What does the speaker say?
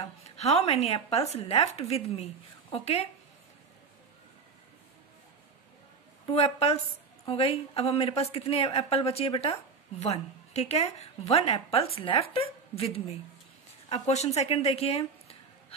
How many apples left with me? Okay, 2 apples हो गई। अब हम मेरे पास कितने एप्पल बची है बेटा? 1। ठीक है, 1 apples left with me. अब क्वेश्चन सेकंड देखिए।